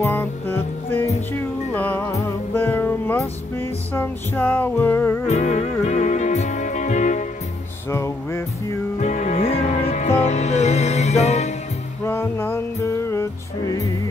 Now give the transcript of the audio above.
Want the things you love, there must be some showers. So if you hear it thunder, don't run under a tree.